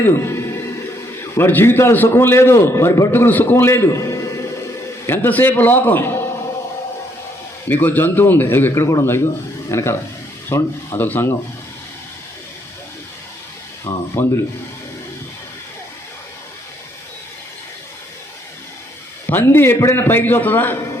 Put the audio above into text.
వారి జీవితాలు సుఖం లేదు, వారి బ్రతుకులు సుఖం లేదు. ఎంతసేపు లోకం. మీకు జంతువు ఉంది, అదిగో ఇక్కడ కూడా ఉంది, అదిగో వెనకాల చూడండి, అదొక సంఘం. పందులు. పంది ఎప్పుడైనా పైకి చూస్తుందా?